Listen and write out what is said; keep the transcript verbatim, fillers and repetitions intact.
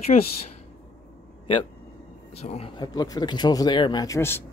Mattress. Yep. So I have to look for the control for the air mattress.